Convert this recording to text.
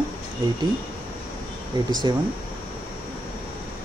80, 87.